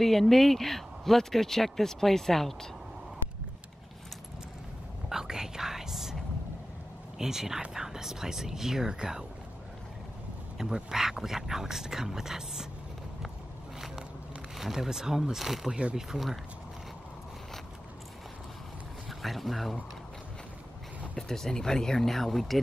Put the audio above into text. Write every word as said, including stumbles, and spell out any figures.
And me, let's go check this place out. Okay, guys. Angie and I found this place a year ago. And we're back. We got Alex to come with us. And there was homeless people here before. I don't know if there's anybody here now. We did.